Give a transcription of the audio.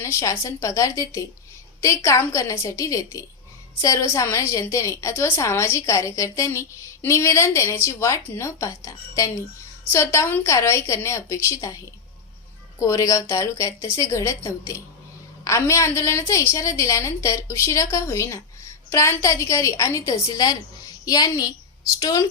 शासन पगार देते ते काम करण्यासाठी देते. सर्वसामान्य जनतेने अथवा सामाजिक कार्यकर्त्यांनी निवेदन देण्याची वाट न पाहता त्यांनी स्वतःहून कारवाई करणे अपेक्षित आहे. कोरेगाव तालुक्यात तसे घडत नव्हते. आम्ही आंदोलनाचा इशारा दिल्यानंतर उशिरा का होईना प्रांत अधिकारी आणि तहसीलदार यांनी स्टोन.